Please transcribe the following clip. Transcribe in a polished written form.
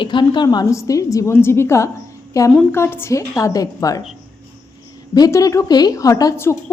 এখানকার মানুষদের জীবন জীবিকা কেমন কাটছে তা দেখবার। ভেতরে ঢুকেই হঠাৎ চোখ।